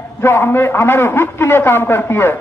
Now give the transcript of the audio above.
जो हमें हमारे हित के लिए काम करती है।